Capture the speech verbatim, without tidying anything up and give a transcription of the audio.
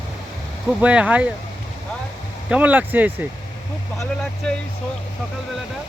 খুব ভাই হাই, কেমন লাগছে এসে? খুব ভালো লাগছে এই সকালবেলাটা।